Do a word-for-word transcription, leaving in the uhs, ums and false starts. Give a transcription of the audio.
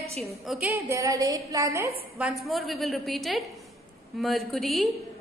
Neptune. Okay, there are eight planets. Once more we will repeat it. Mercury,